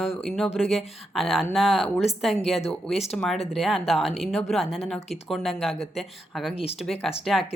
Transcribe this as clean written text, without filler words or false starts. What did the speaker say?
ಇನ್ನೊಬ್ರಿಗೆ ಅನ್ನ ಉಳಿಸ್ದಂಗೆ ಅದು ವೇಸ್ಟ್ ಮಾಡಿದ್ರೆ ಅದು ಇನ್ನೊಬ್ಬರು ಅನ್ನನ ನಾವು ಕಿತ್ಕೊಂಡಂಗೆ ಆಗುತ್ತೆ. ಹಾಗಾಗಿ ಎಷ್ಟು ಬೇಕು ಅಷ್ಟೇ ಹಾಕಿ.